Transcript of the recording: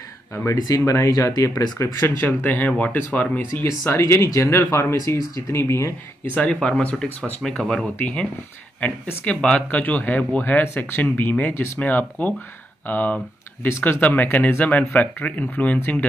Medicine बनाई जाती है, प्रिस्क्रिप्शन चलते हैं, what is pharmacy, ये सारी यानी जनरल फार्मेसीज जितनी भी हैं ये सारी फार्मास्यूटिक्स फर्स्ट में कवर होती हैं। एंड इसके बाद का जो है वो है सेक्शन बी में, जिसमें आपको discuss the mechanism and factor influencing।